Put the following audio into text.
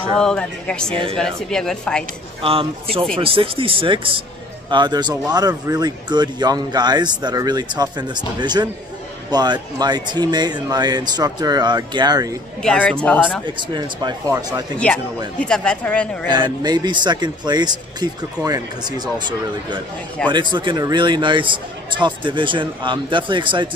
Oh, Gabriel Garcia is going to be a good fight. So for 66, there's a lot of really good young guys that are really tough in this division. But my teammate and my instructor, Gary, has the most experience by far, so I think he's going to win. He's a veteran, really. And maybe second place, Keith Krikorian, because he's also really good. Yeah. But it's looking a really nice, tough division. I'm definitely excited to